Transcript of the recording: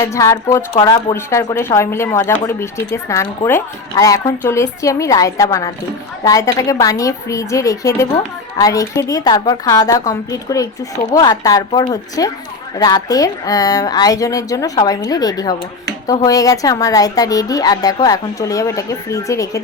ঝাড়পোছ করা, পরিষ্কার করে সবাই মিলে মজা করে বৃষ্টিতে স্নান করে, আর এখন চলে এসেছি আমি রায়তা বানাতে। রায়তাটাকে বানিয়ে ফ্রিজে রেখে দেবো, আর রেখে দিয়ে তারপর খাওয়া দাওয়া কমপ্লিট করে একটু শোবো, আর তারপর হচ্ছে রাতের আয়োজনের জন্য সবাই মিলে রেডি হব। তো হয়ে গেছে আমার রায়তা রেডি। আর দেখো এখন চলে যাবো এটাকে ফ্রিজে রেখে।